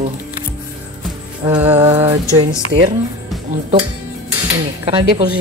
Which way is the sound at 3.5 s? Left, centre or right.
Right.